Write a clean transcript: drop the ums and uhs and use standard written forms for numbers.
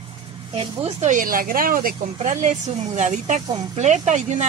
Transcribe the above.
El gusto y el agrado de comprarle su mudadita completa y de una